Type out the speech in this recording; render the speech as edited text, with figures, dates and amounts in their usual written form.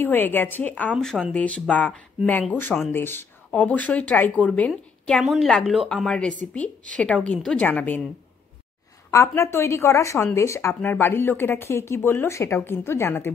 হয়ে গেছে আম সন্দেশ বা ম্যাঙ্গো সন্দেশ। অবশ্যই ট্রাই করবেন। কেমন লাগলো আমার রেসিপি সেটাও কিন্তু জানাবেন। আপনার তৈরি করা সন্দেশ আপনার বাড়ির লোকেরা খেয়ে কি বলল সেটাও কিন্তু জানাতে।